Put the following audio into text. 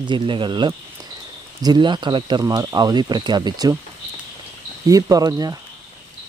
ജില്ലകളിൽ ജില്ലാ കളക്ടർമാർ അവധി പ്രഖ്യാപിച്ചു. ഈ പറഞ്ഞ.